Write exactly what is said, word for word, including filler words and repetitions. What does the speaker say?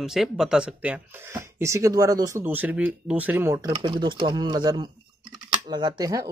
से बता सकते हैं। इसी के द्वारा दोस्तों दूसरी भी दूसरी मोटर पे भी दोस्तों हम नज़र लगाते हैं।